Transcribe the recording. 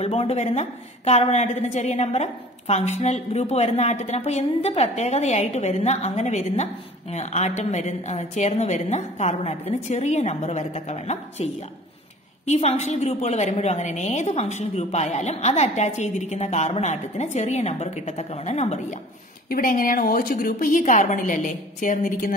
Bond വരുന്ന carbon ആറ്റത്തിന് ചെറിയ number, functional group വരുന്ന ആറ്റത്തിന്. അപ്പോൾ എന്ത് പ്രത്യേകതയായിട്ട് വരുന്ന അങ്ങനെ വരുന്ന ആറ്റം വരുന്ന ചേർന്ന് വരുന്ന കാർബൺ ആറ്റത്തിന് ചെറിയ നമ്പർ വരത്തക്കവണ്ണം ചെയ്യുക. ഈ ഫങ്ഷണൽ ഗ്രൂപ്പുകൾ വരുമ്പോഴും അങ്ങനെ തന്നെ ഏത് ഫങ്ഷണൽ ഗ്രൂപ്പ് ആയാലും അത് അറ്റാച്ച് ചെയ്തിരിക്കുന്ന കാർബൺ ആറ്റത്തിന് ചെറിയ നമ്പർ കിട്ടത്തക്കവണ്ണം നമ്പർ ചെയ്യാം. ഇവിടെ എങ്ങനെയാണ് OH ഗ്രൂപ്പ് ഈ കാർബണിലല്ലേ ചേർന്നിരിക്കുന്നത്?